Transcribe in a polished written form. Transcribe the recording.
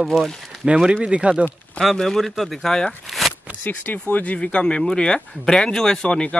बहुत मेमोरी भी दिखा दो। हाँ मेमोरी तो दिखाया, 64 GB का मेमोरी है। ब्रांड जो है सोनी का।